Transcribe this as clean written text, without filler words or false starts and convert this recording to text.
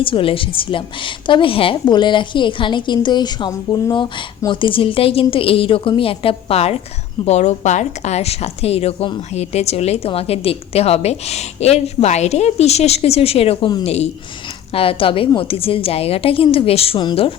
চলে এসেছিলাম। তবে হ্যাঁ, বলে রাখি, এখানে কিন্তু এই সম্পূর্ণ মতিঝিলটাই কিন্তু এইরকমই একটা পার্ক, বড় পার্ক, আর সাথে এইরকম হেঁটে চলেই তোমাকে দেখতে হবে। এর বাইরে বিশেষ কিছু সেরকম নেই। তবে মতিঝিল জায়গাটা কিন্তু বেশ সুন্দর।